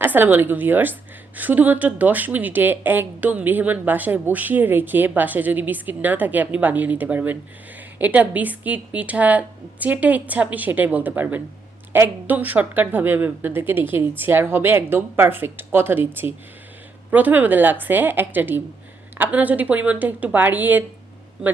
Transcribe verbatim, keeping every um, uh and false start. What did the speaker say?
আসসালামু আলাইকুম ভিউয়ার্স, শুধুমাত্র দশ মিনিটে একদম মেহমান বাসায় বসিয়ে রেখে বাসায় যদি বিস্কিট না থাকে আপনি বানিয়ে নিতে পারবেন। এটা বিস্কিট, পিঠা, যেটা ইচ্ছা আপনি সেটাই বলতে পারবেন। একদম শর্টকাটভাবে আমি আপনাদেরকে দেখিয়ে দিচ্ছি আর হবে একদম পারফেক্ট, কথা দিচ্ছি। প্রথমে আমাদের লাগছে একটা ডিম। আপনারা যদি পরিমাণটা একটু বাড়িয়ে মানে।